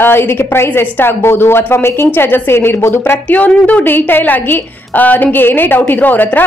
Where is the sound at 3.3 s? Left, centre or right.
Left.